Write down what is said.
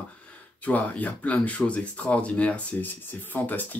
Tu vois, il y a plein de choses extraordinaires, c'est fantastique.